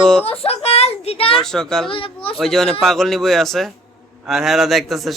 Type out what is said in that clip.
বর্ষাকাল দিদা, বর্ষাকাল, ওই যে অনেক পাগল নিবই আছে, আর হেরা দেখতেছে।